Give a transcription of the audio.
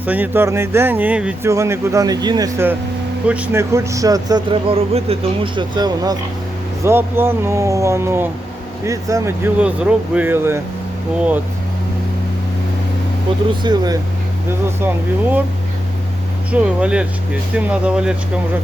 Санітарний день, і від цього нікуди не дінешся. Хоч не хоч, а це треба робити, тому що це у нас заплановано. І це ми діло зробили. От. Потрусили Дезосан Вігор. Що ви, Валерчики? Всім треба Валерчикам вже.